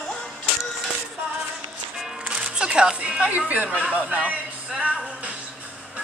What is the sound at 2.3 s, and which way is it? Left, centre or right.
Speech, centre.